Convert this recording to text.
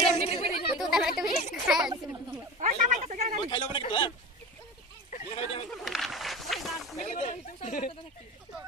খাইলো।